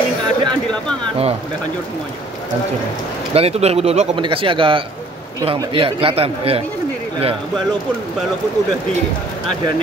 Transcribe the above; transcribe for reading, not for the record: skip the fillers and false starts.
Keadaan di lapangan udah hancur semuanya. Hancur. Dan itu 2022 komunikasinya agak kurang, iya kelihatan. Iya. Sendiri lah. Walaupun udah di ada.